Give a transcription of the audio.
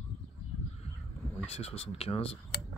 En XC75.